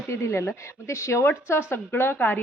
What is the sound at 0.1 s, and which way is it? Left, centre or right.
A woman's voice, left.